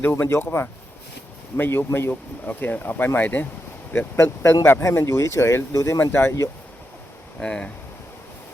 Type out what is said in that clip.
ดูมันยกป่ะ ไม่ยุบไม่ยุบโอเคเอาไปใหม่ดิเดี๋ยวตึงตึงแบบให้มันอยู่เฉยๆดูที่มันจะยก